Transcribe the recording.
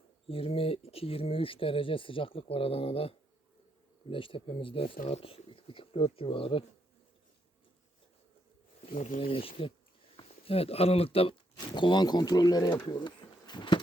22-23 derece sıcaklık var Adana'da. Güneş tepemizde saat 3.30-4 civarı. 4'üne geçti. Evet, aralıkta kovan kontrolleri yapıyoruz.